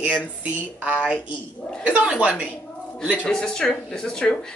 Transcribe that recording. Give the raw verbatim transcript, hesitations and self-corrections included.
N C I E. It's only one me. Literally. This is true. This is true.